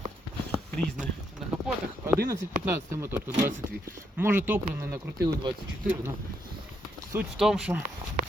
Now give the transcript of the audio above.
Різне. На капотах 11-15 мотор, то 22. Може, топливне накрутили 24, но суть в тому, що.